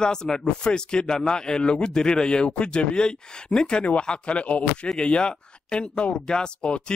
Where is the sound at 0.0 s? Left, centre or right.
Centre.